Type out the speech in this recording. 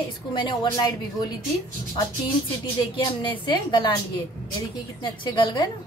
इसको मैंने ओवरनाइट भिगो ली थी और 3 सीटी देके हमने इसे गला लिए। ये देखिए कितने अच्छे गल गए ना।